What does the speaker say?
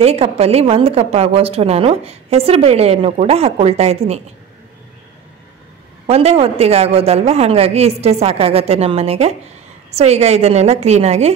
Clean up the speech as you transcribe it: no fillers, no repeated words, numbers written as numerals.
ಇದೇ ಕಪ್ಪಲ್ಲಿ 1 ಕಪ್ ಆಗುವಷ್ಟು ನಾನು ಹೆಸರು ಬೇಳೆಯನ್ನು ಕೂಡ ಹಾಕ್ಕೊಳ್ತಾ ಇದ್ದೀನಿ. ಒಂದೇ ಹೊತ್ತಿಗೆ ಆಗೋದಲ್ವ, ಹಾಗಾಗಿ ಇಷ್ಟೇ ಸಾಕಾಗತ್ತೆ ನಮ್ಮ ಮನೆಗೆ. ಸೊ ಈಗ ಇದನ್ನೆಲ್ಲ ಕ್ಲೀನಾಗಿ